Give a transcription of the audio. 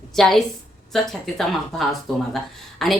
40चा छातीचा माप हा असतो माझा आणि.